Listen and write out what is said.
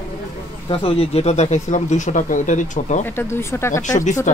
এটা ওই যে যেটা দেখাইছিলাম 200 টাকা, এটারই ছোট। এটা 200 টাকাটা। 120।